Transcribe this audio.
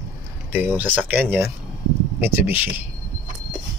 Ito yung sasakyan niya, Mitsubishi.